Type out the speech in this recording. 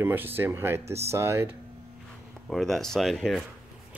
Much the same height, this side or that side here.